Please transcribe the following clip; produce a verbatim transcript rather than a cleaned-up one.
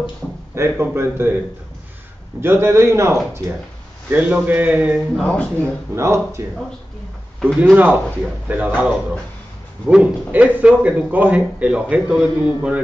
Es el complemento directo. Yo te doy una hostia. ¿Qué es lo que es? Una hostia. Una hostia. Hostia. Tú tienes una hostia, te la da al otro. ¡Boom! Eso que tú coges, el objeto que tú con el